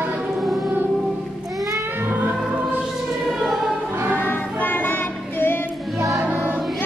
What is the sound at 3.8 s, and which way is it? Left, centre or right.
Music, right.